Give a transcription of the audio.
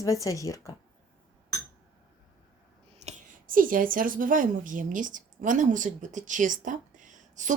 Зветься гірка. Всі яйця розбиваємо в ємність, вона мусить бути чиста.